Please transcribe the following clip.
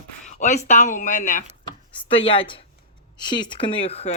Ось там у мене стоять 6 книг.